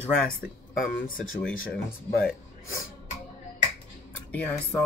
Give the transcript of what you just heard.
Drastic situations, but yeah, so.